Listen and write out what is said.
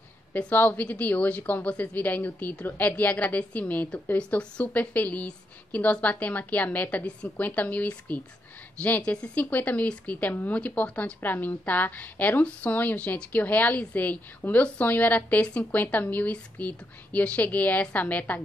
Pessoal, o vídeo de hoje, como vocês viram aí no título, é de agradecimento. Eu estou super feliz que nós batemos aqui a meta de 50 mil inscritos. Gente, esses 50 mil inscritos é muito importante pra mim, tá? Era um sonho, gente, que eu realizei. O meu sonho era ter 50 mil inscritos e eu cheguei a essa meta.